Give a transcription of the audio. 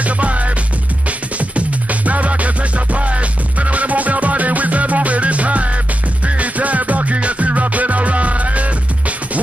The vibe. Now I can take the vibe. When I move your body, we say move it in time. DJ Blockie, yes, he rapping alright.